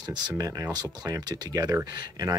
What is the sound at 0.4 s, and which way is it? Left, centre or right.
Speech, right.